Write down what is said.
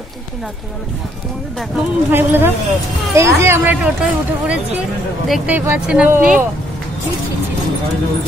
এই যে আমরা টোটোয় উঠে পড়েছি, দেখতেই পাচ্ছেন আপনি।